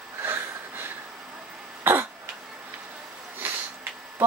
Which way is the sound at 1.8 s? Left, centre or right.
Right.